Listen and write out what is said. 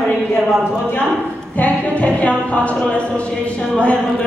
Yervant Odyan. Thank you, Tekeyan Cultural Association, Mher.